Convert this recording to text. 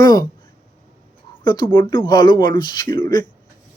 ওরা তো বড্ড ভালো মানুষ ছিল রে।